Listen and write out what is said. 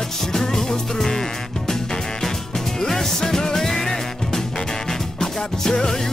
She grew was through. Listen, lady, I got to tell you.